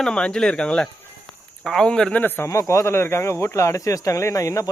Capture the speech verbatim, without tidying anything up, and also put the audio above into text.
நம்ம அஞ்சலி இருக்காங்கல்ல, அவங்க இருந்து செம்ம கோவத்தில் இருக்காங்க. வீட்டில் அடைச்சி வச்சிட்டாங்களே, நான் என்ன.